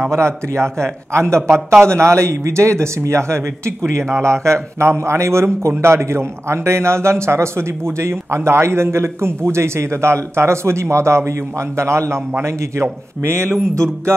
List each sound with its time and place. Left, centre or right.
0.1 s a man's voice: right